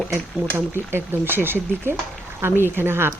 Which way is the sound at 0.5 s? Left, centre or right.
Right.